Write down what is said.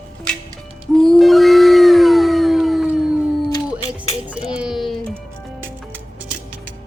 Ooh! XXL.